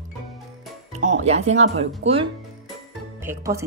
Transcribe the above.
야생화 벌꿀 100%